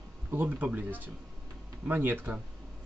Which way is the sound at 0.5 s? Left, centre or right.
Centre.